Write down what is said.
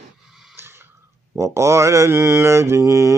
وقال الذين.